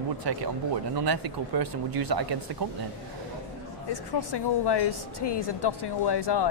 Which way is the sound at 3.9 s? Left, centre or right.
Left.